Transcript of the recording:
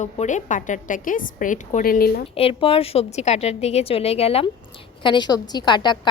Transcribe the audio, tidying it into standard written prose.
ওপরে বাটারটাকে স্প্রেড করে নিলাম। এরপর সবজি কাটার দিকে চলে গেলাম। এখানে সবজি কাটা।